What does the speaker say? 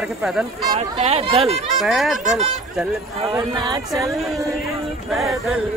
पैदल पैदल पैदल चल भावना चल पैदल।